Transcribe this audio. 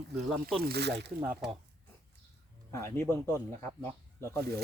หรือลำต้นใหญ่ๆขึ้นมาพอ อันนี้เบื้องต้นนะครับเนาะแล้วก็เดี๋ยว